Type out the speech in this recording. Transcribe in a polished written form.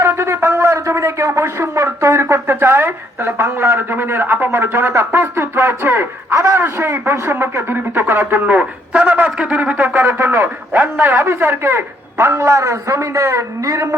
যদি বাংলার জমিনে কেউ বৈষম্য তৈরি করতে চায়, তাহলে বাংলার জমিনের আপামর জনতা প্রস্তুত রয়েছে আবার সেই বৈষম্যকে দূরীভূত করার জন্য, চাঁদাবাজকে দূরীভূত করার জন্য, অন্যায় অবিচারকে বাংলার জমিনে নির্মূল।